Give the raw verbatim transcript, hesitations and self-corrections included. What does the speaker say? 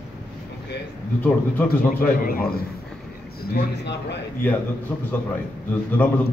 Okay. The torque, the torque is not right on Harley. The torque is not right. Yeah, the torque is not right. The, the numbers.